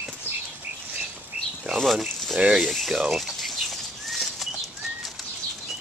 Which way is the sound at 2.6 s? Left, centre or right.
Centre.